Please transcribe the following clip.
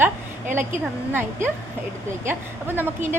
ഇളക്കി നന്നായിട്ട് എടുത്ത് വയ്ക്കുക. അപ്പോൾ നമുക്കിതിന്റെ